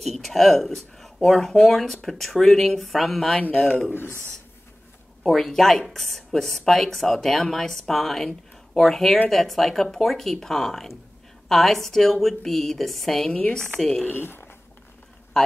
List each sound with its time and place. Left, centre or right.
0.0 s speech: centre
3.3 s speech: left
3.9 s speech: left
5.2 s speech: centre
14.0 s speech: left